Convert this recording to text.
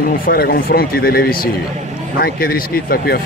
Non fare confronti televisivi, anche Trischitta qui ha